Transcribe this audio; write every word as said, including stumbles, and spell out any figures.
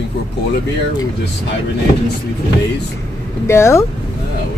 Think we're polar bear? We just hibernate and sleep for days? No. No.